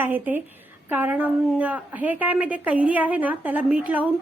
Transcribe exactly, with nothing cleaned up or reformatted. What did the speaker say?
आहे ते, कारण हे काय माहिती, कैरी आहे ना, त्याला मीठ लावून.